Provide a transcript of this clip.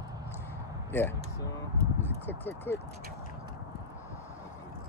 Yeah. Like so. Click, click, click.